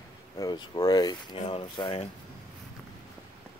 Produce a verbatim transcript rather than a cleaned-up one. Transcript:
It was great, you know what I'm saying?